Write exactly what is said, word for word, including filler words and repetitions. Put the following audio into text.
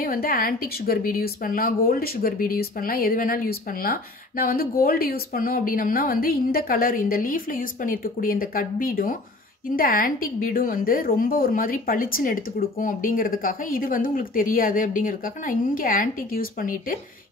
வந்து antique sugar bead use பண்ணலாம், gold sugar bead use பண்ணலாம், எது வேணாலும் யூஸ் பண்ணலாம். நான் வந்து கோல்டு யூஸ் பண்ணோம் அப்படின்னம்னா வந்து இந்த கலர், இந்த லீஃபில் யூஸ் பண்ணியிருக்கக்கூடிய இந்த கட் பீடும் இந்த ஆன்டிக் பீடும் வந்து ரொம்ப ஒரு மாதிரி பளிச்சுன்னு எடுத்து கொடுக்கும் அப்படிங்கிறதுக்காக, இது வந்து உங்களுக்கு தெரியாது அப்படிங்கிறதுக்காக நான் இங்கே ஆன்டிக் யூஸ் பண்ணிவிட்டு